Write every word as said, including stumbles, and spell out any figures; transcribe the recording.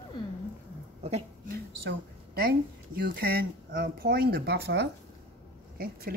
Okay, so then you can uh, pour in the buffer. Okay, fill.